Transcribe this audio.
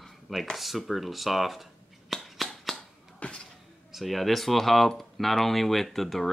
Like super soft. So yeah, this will help not only with the